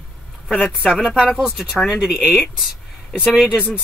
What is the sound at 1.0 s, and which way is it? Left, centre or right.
Speech, centre.